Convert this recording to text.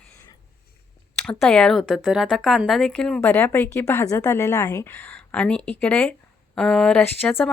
तयार होतं. तर आता कांदा देखील बऱ्यापैकी भाजत आलेला आहे आणि इकडे रश्श्याचा.